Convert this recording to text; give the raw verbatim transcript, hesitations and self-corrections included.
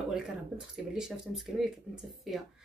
ولكن راه بنت أختي باللي شافتها مسكينه وهي كتنتف فيها.